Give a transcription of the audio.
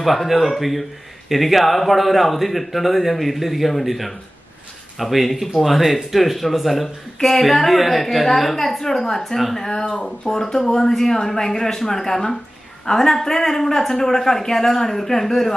പറഞ്ഞത് ഒപ്പിക്കും. എനിക്ക് ആകെപ്പാടെ ഒരു അവധി കിട്ടണത് ഞാൻ വീട്ടിലിരിക്കാൻ വേണ്ടിയിട്ടാണ്. അപ്പൊ എനിക്ക് പോകാൻ ഏറ്റവും ഇഷ്ടമുള്ള സ്ഥലം കേദാരം കരച്ചിൽ തുടങ്ങും. അച്ഛൻ പുറത്ത് പോകാന്ന് വെച്ച് കഴിഞ്ഞാൽ അവന് ഭയങ്കര വിഷമമാണ്. കാരണം അവൻ അത്രയും നേരം കൂടെ അച്ഛന്റെ കൂടെ കളിക്കാലോ എന്നാണ് ഇവർക്ക് രണ്ടുപേരും.